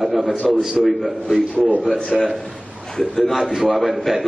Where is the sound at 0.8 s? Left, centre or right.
Centre.